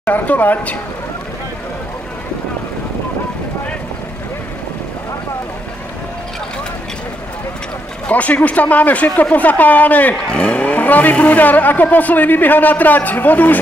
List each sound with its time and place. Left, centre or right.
0.0 s speech: left
8.1 s speech: centre